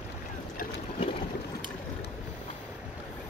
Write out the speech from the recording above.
(no speech)